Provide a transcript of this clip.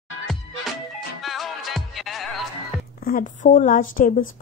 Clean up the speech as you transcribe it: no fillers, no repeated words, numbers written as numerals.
Add 4 large tablespoons.